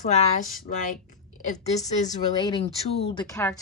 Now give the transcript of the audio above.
Slash, like, if this is relating to the character.